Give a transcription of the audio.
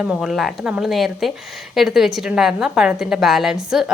മുകളിലായിട്ട് നമ്മൾ നേരത്തെ എടുത്ത് വെച്ചിട്ടുണ്ടായിരുന്ന പഴത്തിന്റെ ബാലൻസ്.